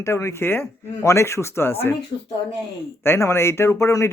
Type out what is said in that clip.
উনি খেয়ে অনেক সুস্থ আছে। অনেক সুস্থ, অনেক। তাই না? মানে এইটার উপরে উনি।